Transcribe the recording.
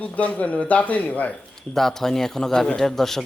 দুধ দান করে নেবে, দাঁতেই নি ভাই। দাঁত হয়নি এখনো গাভীটার দর্শক।